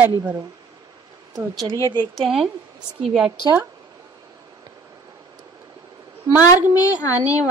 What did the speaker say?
शैली भरो। तो चलिए देखते हैं इसकी व्याख्या। मार्ग में आने।